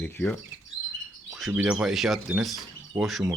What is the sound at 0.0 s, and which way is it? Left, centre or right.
Speech, centre.